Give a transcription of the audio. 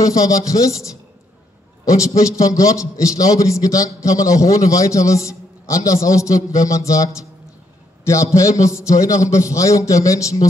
War Christ und spricht von Gott. Ich glaube, diesen Gedanken kann man auch ohne weiteres anders ausdrücken, wenn man sagt, der Appell muss zur inneren Befreiung der Menschen muss.